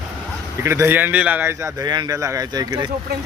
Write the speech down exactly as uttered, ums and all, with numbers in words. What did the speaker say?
इकडे दहीहंडी लागायचा, दहीहंड्या लागायच्या इकडे. झोपड्यांच्या.